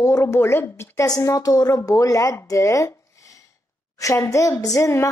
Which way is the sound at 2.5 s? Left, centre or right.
Left.